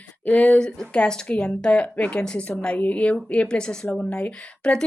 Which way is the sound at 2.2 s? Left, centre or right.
Centre.